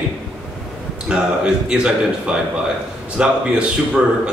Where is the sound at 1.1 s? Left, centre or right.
Centre.